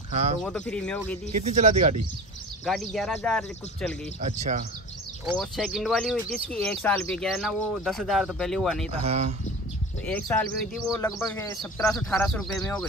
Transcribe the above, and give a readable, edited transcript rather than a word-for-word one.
हाँ। तो वो तो फ्री में हो गई थी। कितनी चला दी गाड़ी? गाड़ी 11,000 कुछ चल गई। अच्छा। और सेकंड वाली हुई थी इसकी एक साल भी, क्या है ना, वो 10,000 तो पहले हुआ नहीं था। हाँ। तो एक साल भी हुई थी वो लगभग 1700-1800 रुपये में हो गई।